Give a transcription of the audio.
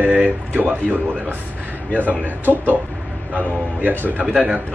今日は以上でございます。皆さんもね、ちょっと焼き鳥食べたいなって。